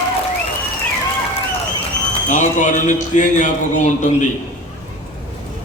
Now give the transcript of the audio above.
నాకు అనునిత్యం జ్ఞాపకం ఉంటుంది.